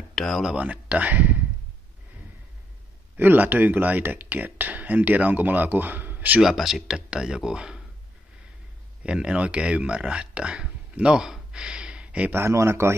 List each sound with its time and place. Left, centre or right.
0.1 s a sound: centre
0.6 s speech: right
3.2 s speech: right
6.4 s speech: centre
7.1 s speech: centre
9.0 s speech: right
11.2 s a sound: centre
12.3 s speech: right